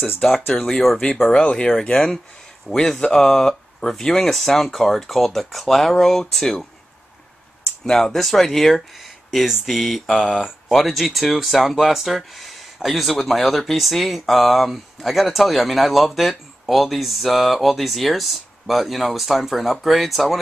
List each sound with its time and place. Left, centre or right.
0.2 s speech: centre
1.4 s speech: left
2.7 s speech: centre
7.8 s speech: centre